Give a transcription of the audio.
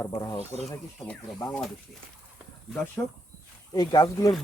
সরবরাহ করে থাকি সমগ্র বাংলাদেশে। দর্শক, এই গাছগুলোর